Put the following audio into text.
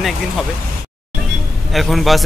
একদিন হবে। এখন বাসে।